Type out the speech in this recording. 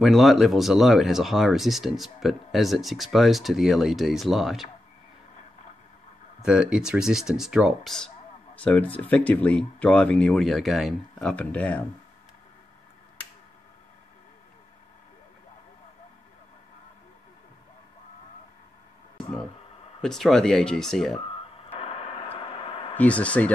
When light levels are low, it has a high resistance, but as it's exposed to the LED's light, its resistance drops. So it's effectively driving the audio gain up and down. Let's try the AGC out. Here's the